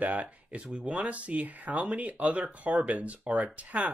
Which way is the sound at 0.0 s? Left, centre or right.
Right.